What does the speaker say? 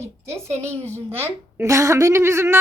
Gitti senin yüzünden. Benim yüzümden.